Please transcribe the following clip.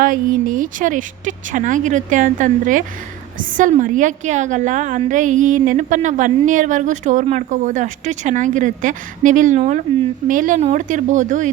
ಈ ನೇಚರ್ ಎಷ್ಟು ಚೆನ್ನಾಗಿರುತ್ತೆ ಅಂತಂದರೆ ಅಸ್ಸಲು ಮರೆಯೋಕ್ಕೆ ಆಗಲ್ಲ. ಅಂದರೆ ಈ ನೆನಪನ್ನು 1 ಇಯರ್ವರೆಗೂ ಸ್ಟೋರ್ ಮಾಡ್ಕೋಬೋದು, ಅಷ್ಟು ಚೆನ್ನಾಗಿರುತ್ತೆ. ನೀವಿಲ್ಲಿ ಮೇಲೆ ನೋಡ್ತಿರ್ಬೋದು.